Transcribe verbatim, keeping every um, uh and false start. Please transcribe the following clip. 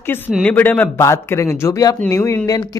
किस new video में बात करेंगे जो भी आप न्यू इंडियन की।